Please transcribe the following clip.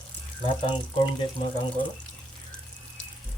Latang corned beef mga kaangkol.